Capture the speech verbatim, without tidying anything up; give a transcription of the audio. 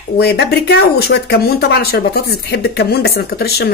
وبابريكا وشوية كمون طبعا عشان البطاطس بتحب الكمون، بس ما تكترش.